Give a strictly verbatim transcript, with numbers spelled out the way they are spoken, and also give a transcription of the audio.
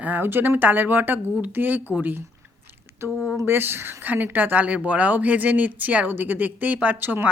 ওই জন্য আমি তালের বড়াটা গুড় দিয়েই করি। তো বেশ খানিকটা তালের বড়াও ভেজে নিচ্ছি। আর ওদিকে দেখতেই পাচ্ছ।